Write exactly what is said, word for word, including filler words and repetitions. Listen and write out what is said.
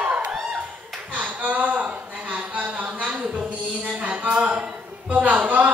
ค่ะก็นะคะก็น้องนั่งอยู่ตรงนี้นะคะก็พวกเราก็